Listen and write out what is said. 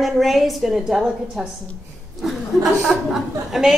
And raised in a delicatessen. I made